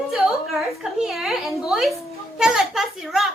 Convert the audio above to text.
So, girls, come here, and boys, telepathy rock.